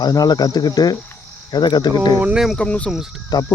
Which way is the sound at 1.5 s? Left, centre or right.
Left.